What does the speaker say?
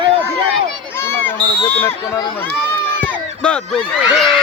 কোনারে মারো, যে কোনো এক কোনারে মারো। বাস, গোল।